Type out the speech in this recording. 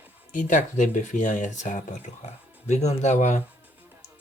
I tak tutaj by finalnie cała paczucha wyglądała.